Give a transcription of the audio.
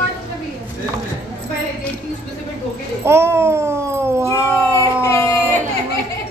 Oh, wow.